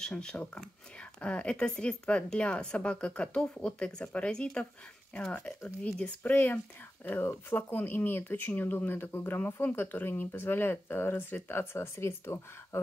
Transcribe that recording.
Шиншилка. Это средство для собак и котов от экзопаразитов в виде спрея. Флакон имеет очень удобный такой граммофон, который не позволяет разлетаться средству.